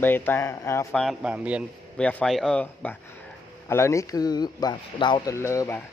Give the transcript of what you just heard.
Beta Alpha បាទមាន Vellfire បាទឥឡូវនេះគឺបាទផ្ដោតទៅលើបាទ។